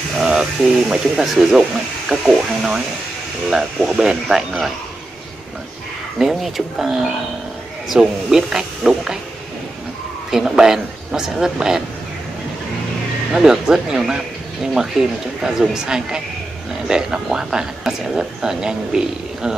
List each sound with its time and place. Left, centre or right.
0.2 s speech: centre
4.5 s speech: centre
6.1 s speech: centre
10.5 s speech: centre
13.3 s speech: centre